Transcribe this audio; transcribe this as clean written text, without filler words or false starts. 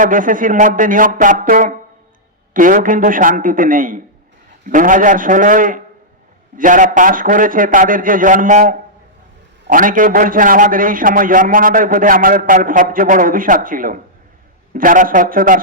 এসএসসির মধ্যে নিয়োগপ্রাপ্ত কেউ কিন্তু শান্তিতে নেই। 2016-য় যারা পাশ করেছে তাদের যে জন্ম, অনেকেই বলছেন আমাদের এই সময় জন্মানোটাই বোধহয় আমাদের সবচেয়ে বড় অভিশাপ ছিল। যারা স্বচ্ছতার।